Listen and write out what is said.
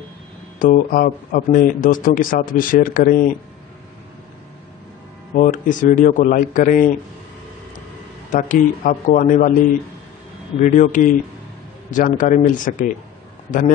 तो आप अपने दोस्तों के साथ भी शेयर करें और इस वीडियो को लाइक करें ताकि आपको आने वाली वीडियो की जानकारी मिल सके। धन्यवाद।